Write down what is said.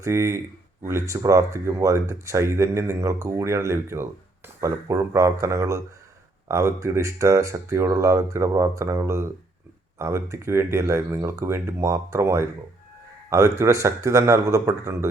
വ്യക്തി വിളിച്ച് പ്രാർത്ഥിക്കുമ്പോൾ അതിൻ്റെ ചൈതന്യം നിങ്ങൾക്ക് കൂടിയാണ് ലഭിക്കുന്നത്. പലപ്പോഴും പ്രാർത്ഥനകൾ ആ വ്യക്തിയുടെ ഇഷ്ടശക്തിയോടുള്ള ആ വ്യക്തിയുടെ പ്രാർത്ഥനകൾ ആ വ്യക്തിക്ക് വേണ്ടിയല്ലായിരുന്നു, നിങ്ങൾക്ക് വേണ്ടി മാത്രമായിരുന്നു. ആ വ്യക്തിയുടെ ശക്തി തന്നെ അത്ഭുതപ്പെട്ടിട്ടുണ്ട്.